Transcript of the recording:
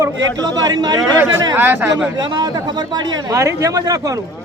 એટલો મારીને મારી જાય છે ને, મોઢામાં આવે તો ખબર પાડીએ ને. મારી જેમ જ રાખવાનું.